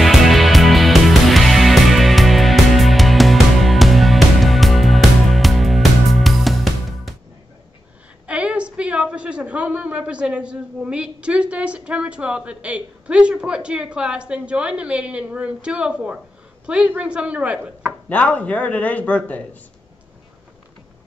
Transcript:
ASB officers and homeroom representatives will meet Tuesday, September 12th at 8. Please report to your class, then join the meeting in room 204. Please bring something to write with. Now, here are today's birthdays.